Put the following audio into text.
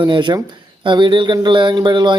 ശേഷം ആ വീഡിയോയിൽ കണ്ടുള്ള ഏതെങ്കിലും ബേഡുകൾ.